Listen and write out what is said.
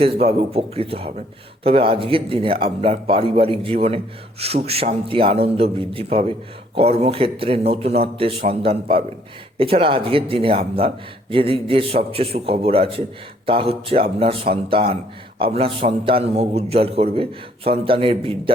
বিশেষভাবে উপকৃত হবেন। তবে আজকের দিনে আপনার পারিবারিক জীবনে সুখ, শান্তি, আনন্দ বৃদ্ধি পাবে। কর্মক্ষেত্রে নতুনত্বের সন্ধান পাবেন। এছাড়া আজকের দিনে আপনার যেদিক দিয়ে সবচেয়ে সুখবর আছে তা হচ্ছে আপনার সন্তান। আপনার সন্তান মুখ উজ্জ্বল করবে। সন্তানের বিদ্যা।